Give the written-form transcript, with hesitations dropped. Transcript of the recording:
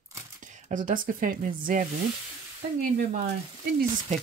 Also das gefällt mir sehr gut. Dann gehen wir mal in dieses Päckchen.